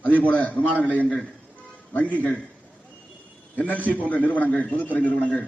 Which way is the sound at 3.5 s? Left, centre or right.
Left.